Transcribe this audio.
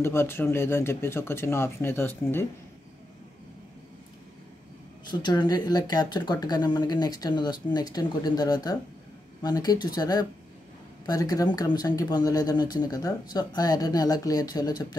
పొందుపరచడం లేదు అని చెప్పేసి ఒక చిన్న ఆప్షన్ అయితే వస్తుంది. సో చూడండి, ఇలా క్యాప్చర్ కొట్టగానే మనకి నెక్స్ట్ అనేది వస్తుంది. నెక్స్ట్ అని కొట్టిన తర్వాత మనకి చూసారా, పరికరం క్రమసంఖ్య పొందలేదని వచ్చింది కదా. సో ఆ ఎర్రర్ని ఎలా క్లియర్ చేయాలో చెప్తాను.